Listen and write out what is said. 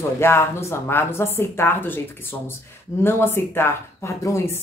Olhar, nos amar, nos aceitar do jeito que somos, não aceitar padrões.